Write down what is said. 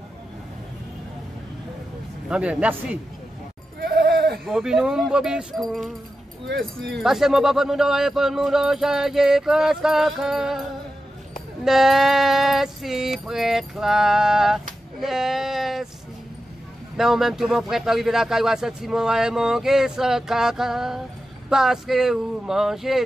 Anbyen, mèsi. Bobinoum, bobiskoum. Pase mo bò fòn moun, fòn moun, chaje kras kaka. Mèsi prèt la. Mèsi. Men ou menm tou, mon prèt la, rive lakay ou a santi mon, mon gen sant kaka. Paske ou manje.